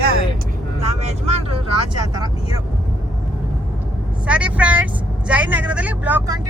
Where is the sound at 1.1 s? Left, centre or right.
Centre.